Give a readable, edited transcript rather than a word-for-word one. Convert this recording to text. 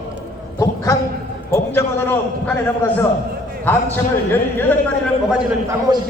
북한 공정언어로 북한에 넘어가서 방청을 18마리를 모가지를 따고.